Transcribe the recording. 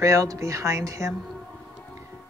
Trailed behind him.